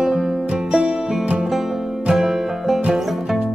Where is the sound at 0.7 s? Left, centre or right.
Right.